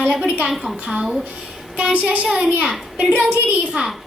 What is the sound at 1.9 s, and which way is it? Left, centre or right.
Speech, right.